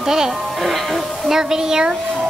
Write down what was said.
Did it. No video.